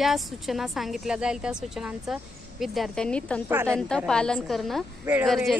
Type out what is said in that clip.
ज्या सूचना सांगितल्या जाईल त्या सूचनांचं विद्यार्थ्यांनी तंतोतंत पालन करणं गरजेचं.